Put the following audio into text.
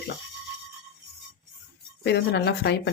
இப்போ இது வந்து நல்லா ஃப்ரை பண்ணி.